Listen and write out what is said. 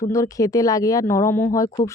সুন্দর খেতে লাগে আর নরমও হয় খুব।